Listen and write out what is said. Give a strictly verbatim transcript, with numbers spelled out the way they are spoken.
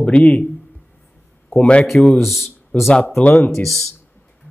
Como é que os, os Atlantes.